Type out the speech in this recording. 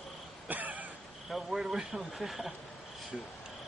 How where do we with that?